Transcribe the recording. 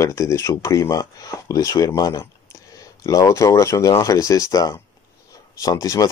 Muerte de su prima o de su hermana. La otra oración del ángel es esta: Santísima.